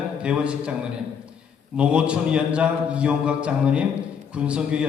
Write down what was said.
배원식 장로님, 농어촌 위원장 이용각 장로님, 군선교.